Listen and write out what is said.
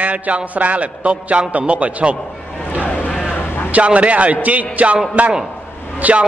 លចង់ស្រាលឲ្យផ្ទុកចង់ទៅមុខឲ្យឈប់ចង់រះឲ្យជីកចង់ដឹងចង់។